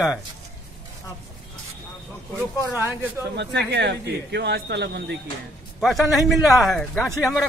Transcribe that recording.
है। समस्या क्या है आपकी? क्यों आज तालाबंदी की है? पैसा नहीं मिल रहा है। गाछी हमारा।